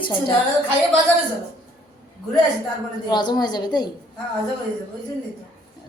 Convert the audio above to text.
6টা। খাইয়ে বাজারে চলো, ঘুরে আসি, তারপরে হজম হয়ে যাবে তাই? হ্যাঁ, হজম হয়ে যাবে, ওই জন্যই তো।